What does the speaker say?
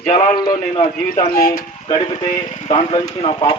జలాల్లో నేను ఆ జీవితాన్ని గడిపితే దాంట్లోంచి నా పాప.